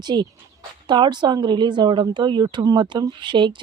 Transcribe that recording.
Third song release అవడంతో YouTube మొత్తం షేక్.